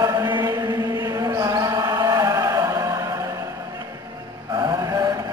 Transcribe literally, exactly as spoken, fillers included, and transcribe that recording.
I have.